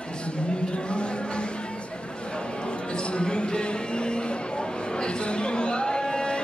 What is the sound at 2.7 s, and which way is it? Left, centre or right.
Basketball bounce, left.